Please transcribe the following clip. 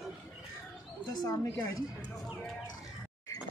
उधर सामने क्या है जी?